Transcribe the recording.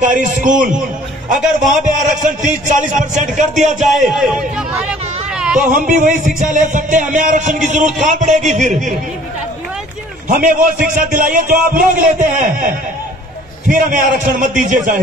सरकारी स्कूल, अगर वहां पे आरक्षण 30-40% कर दिया जाए तो हम भी वही शिक्षा ले सकते हैं। हमें आरक्षण की जरूरत कहां पड़ेगी फिर? हमें वो शिक्षा दिलाइए जो आप लोग लेते हैं, फिर हमें आरक्षण मत दीजिए चाहे।